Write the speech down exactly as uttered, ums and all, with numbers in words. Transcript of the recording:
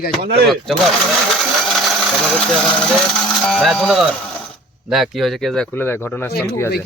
চপক চপক চপক হচ্ছে এখন আমাদের। ব্যাস বন্ধ কর। দেখ কি হয়েছে, কে দেখ, খুলে দেখ ঘটনাস্থল কি আছে।